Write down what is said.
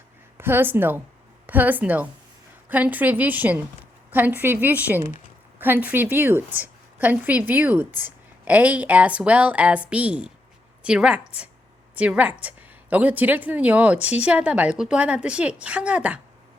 Personal, personal, contribution, contribution, contribute, contribute, A as well as B, direct, direct. 여기서 direct는요, 지시하다 말고 또 하나 뜻이 향하다.